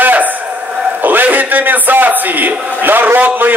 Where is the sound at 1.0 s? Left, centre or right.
Right.